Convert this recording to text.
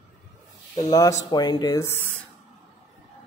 The last point is.